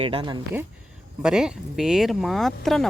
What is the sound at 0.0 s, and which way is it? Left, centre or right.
Speech, right.